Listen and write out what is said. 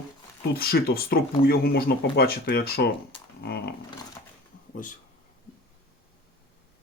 Тут вшито в стропу, його можна побачити, якщо ось.